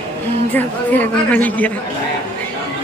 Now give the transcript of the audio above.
Subscriber મળી ગયા.